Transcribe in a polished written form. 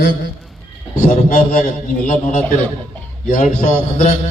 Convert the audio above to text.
ಸರ್ಕಾರದಾಗ ನೀವೆಲ್ಲ ನೋಡತ್ತೀರಿ, 2000 ಅಂದ್ರೆ.